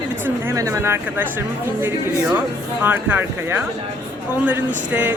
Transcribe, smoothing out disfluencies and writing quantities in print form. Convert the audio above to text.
Bütün hemen hemen arkadaşlarımın filmleri giriyor arka arkaya. Onların işte.